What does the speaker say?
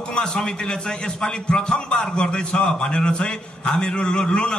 महकुमा समितिले चाहिँ यसपालि प्रथमबार गर्दैछ भनेर चाहिँ हामीहरू लुन।